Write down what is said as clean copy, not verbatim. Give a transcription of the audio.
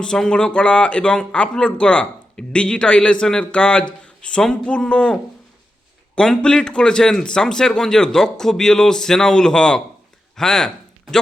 সংগ্রহ করা এবং আপলোড করা ডিজিটাইজেশনের কাজ সম্পূর্ণ কমপ্লিট করেছেন শামশেরগঞ্জের দক্ষ বিএলও সেনাউল হক। হ্যাঁ।